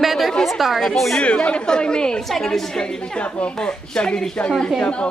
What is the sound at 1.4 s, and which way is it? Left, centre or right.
Speech, left.